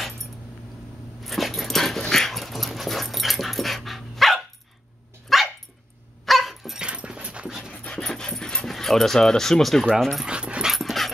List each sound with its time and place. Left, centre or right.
1.2 s dog: centre
6.8 s dog: centre
7.9 s dog: centre
8.6 s speech: centre
10.2 s dog: centre
10.7 s dog: centre